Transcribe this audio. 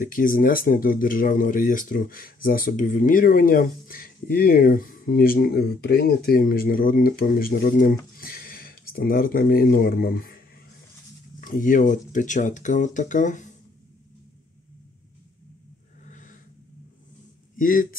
Який занесений до Державного реєстру засобів вимірювання і прийнятий по міжнародним стандартам і нормам. Є от печатка от така. І